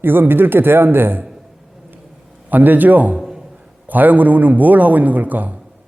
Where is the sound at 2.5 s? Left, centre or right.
Right.